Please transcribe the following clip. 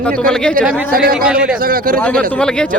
आता तुम्हाला घ्यायचे? सगळ्या खरेदी. तुम्हाला घ्यायचे.